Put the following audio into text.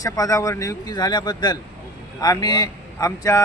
पदावर नियुक्ती झाल्याबद्दल आम्ही आमच्या.